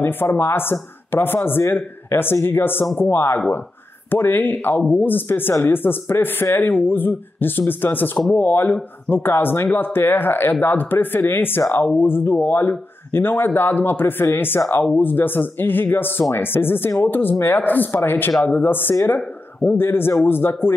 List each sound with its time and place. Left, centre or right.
0.0 s speech: left